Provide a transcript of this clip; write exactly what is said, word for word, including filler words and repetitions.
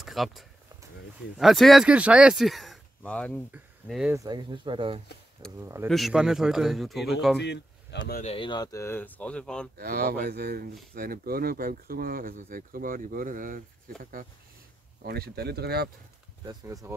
Krabbt. Erzähl jetzt keinen Scheiß. Mann, nee, ist eigentlich nicht weiter. Also alle Nicht spannend heute. Alle Alle gut hochgekommen. Der andere, der eine hat äh, ist rausgefahren. Ja, weil sein, seine Birne beim Krümmer, also sein Krümmer, die Birne, ne, Zwei-Takter, auch nicht die Delle drin gehabt. Deswegen ist er raus.